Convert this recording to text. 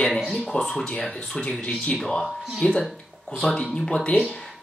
ནས ནི ཁོ སངས རྒྱས ཡ གི སངས རྒྱས ཀྱི རིགས གཅིག འདུག བ། དེ ལྟ གང ཟག དེ གཉིས པོ དེ།